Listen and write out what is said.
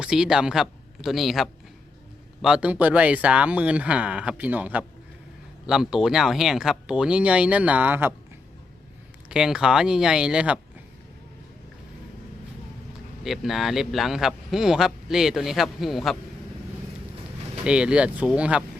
สีดำครับ ตัวนี้ครับ บ่าวตึงเปิดไว้35,000ครับพี่น้องครับ ลำโตยาวแห้งครับโตใหญ่ๆหนาๆครับ แข้งขาใหญ่ๆเลยครับ เล็บหน้าเล็บหลังครับหู้ครับเล่ตัวนี้ครับหู้ครับ เล่เลือดสูงครับ